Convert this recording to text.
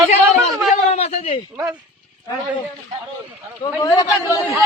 বিশাল মাছ আছে।